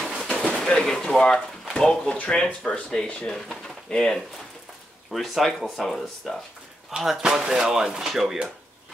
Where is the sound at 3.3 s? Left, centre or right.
Centre.